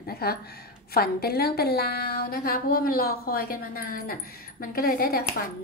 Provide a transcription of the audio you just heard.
นะคะ ฝันเป็นเรื่องเป็นราวนะคะ เพราะว่ามันรอคอยกันมานานอ่ะ มันก็เลยได้แต่ฝัน